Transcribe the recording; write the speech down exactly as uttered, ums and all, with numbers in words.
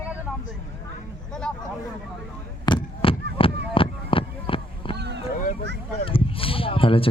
Hello.